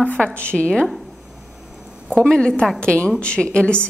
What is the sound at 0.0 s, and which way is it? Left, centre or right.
Speech, left.